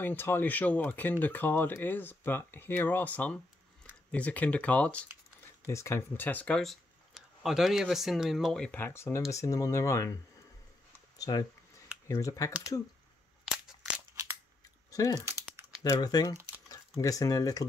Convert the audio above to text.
Not entirely sure what a KinderCard is, but here are some. These are KinderCards. This came from Tesco's. I'd only ever seen them in multi-packs. I've never seen them on their own. So here is a pack of two. So yeah, they're a thing. I'm guessing they're a little